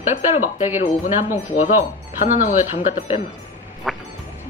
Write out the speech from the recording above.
빼빼로 막대기를 오븐에 한번 구워서 바나나 우유에 담갔다 뺀 맛.